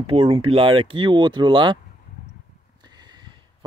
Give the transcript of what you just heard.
Pôr um pilar aqui, o outro lá.